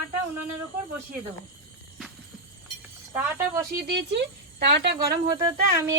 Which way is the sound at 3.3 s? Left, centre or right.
Centre.